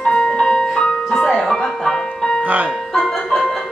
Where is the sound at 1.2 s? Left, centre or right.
Centre.